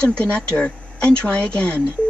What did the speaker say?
Connector and try again.